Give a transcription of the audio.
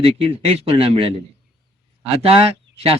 देखील हेच परिणाम मिळालेले. आता.